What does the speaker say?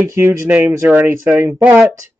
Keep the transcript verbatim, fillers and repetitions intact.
Huge names or anything, but